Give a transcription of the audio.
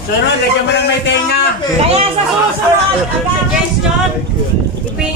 Sunod, lagyan mo ng may tenga. Kaya sa susunod, ang suggestion,